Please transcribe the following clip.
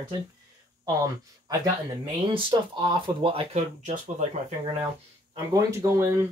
Printed. I've gotten the main stuff off with what I could just with like my fingernail. I'm going to go in.